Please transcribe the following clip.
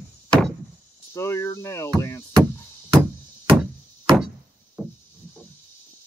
Spill your nail dancing.